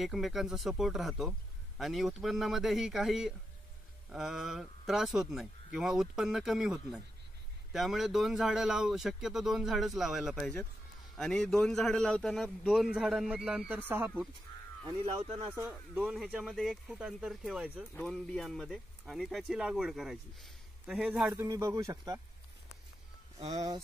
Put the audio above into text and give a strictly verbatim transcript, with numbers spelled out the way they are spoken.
एकमेकांचा सपोर्ट राहतो आणि उत्पन्नामध्येही काही त्रास होत नाही किंवा उत्पन्न कमी होत नाही. त्यामुळे दोन झाडं लाव शक्यतो दोन झाडंच लावायला पाहिजेत. आणि दोन झाडं लावताना दोन झाडांमधलं अंतर सहा फूट आणि लावताना असं दोन ह्याच्यामध्ये एक फूट अंतर ठेवायचं दोन बियांमध्ये आणि त्याची लागवड करायची. तर हे झाड तुम्ही बघू शकता.